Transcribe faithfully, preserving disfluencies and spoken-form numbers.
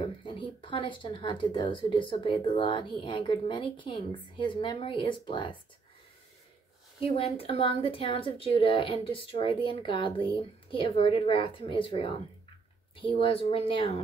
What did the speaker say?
And he punished and hunted those who disobeyed the law, and he angered many kings. His memory is blessed. He went among the towns of Judah and destroyed the ungodly. He averted wrath from Israel. He was renowned.